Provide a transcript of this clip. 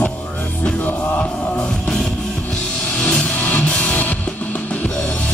Or if you are.